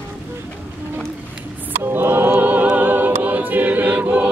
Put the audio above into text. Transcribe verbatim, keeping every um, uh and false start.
Слава Тебе,